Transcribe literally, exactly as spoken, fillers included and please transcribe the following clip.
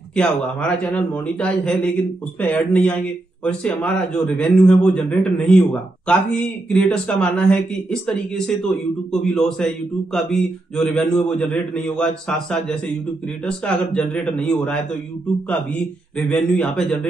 क्या हुआ, हमारा चैनल मोनिटाइज है लेकिन उस पर ऐड नहीं आएंगे और इससे हमारा जो रेवेन्यू है वो जनरेट नहीं होगा। काफी क्रिएटर्स का मानना है कि इस तरीके से तो यूट्यूब को भी लॉस है, यूट्यूब का भी जो रेवेन्यू है वो जनरेट नहीं होगा। साथ साथ जैसे यूट्यूब क्रिएटर्स का अगर जनरेट नहीं हो रहा है तो यूट्यूब का भी रेवेन्यू यहाँ पे जनरेट।